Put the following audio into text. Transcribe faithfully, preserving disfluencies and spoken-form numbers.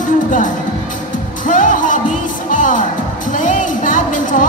Dugan. Her hobbies are playing badminton.